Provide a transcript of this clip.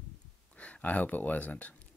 I hope it wasn't.